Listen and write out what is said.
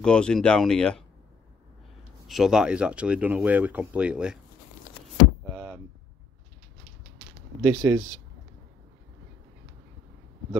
Goes in down here, so that is actually done away with completely. This is the